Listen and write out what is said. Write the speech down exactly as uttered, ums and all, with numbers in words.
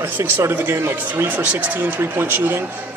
I think started the game like three for sixteen three-point shooting.